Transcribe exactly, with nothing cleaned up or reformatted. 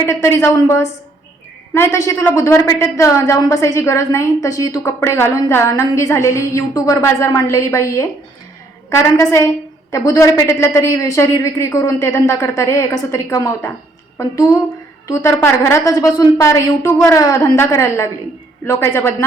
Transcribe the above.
पेठेत तरी जाऊन बस. नाही, तशी तुला बुधवार पेठेत अ, जाऊन बसायची गरज नाही. तशी तू कपडे घालून झा नंगी झालेली यूट्यूबवर बाजार मांडलेली बाई आहे. कारण कसं आहे, त्या बुधवार पेठेतल्या तरी शरीर विक्री करून ते धंदा करता रे, कसं तरी कमवता. पण तू तू तर पार घरातच बसून पार यूट्यूबवर धंदा करायला लागली लोकांच्या बदनाम.